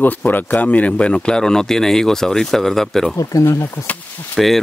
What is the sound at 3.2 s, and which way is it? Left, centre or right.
Speech, left.